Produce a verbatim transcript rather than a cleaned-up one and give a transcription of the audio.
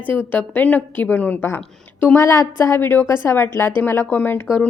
उत्तप्पे नक्की बनवून पहा. तुम्हाला आजचा हा व्हिडिओ कसा वाटला ते मला कमेंट करून.